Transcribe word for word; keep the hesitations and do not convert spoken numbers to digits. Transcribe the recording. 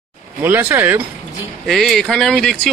মোল্লা সাহেব, এই এখানে আমি দেখছি।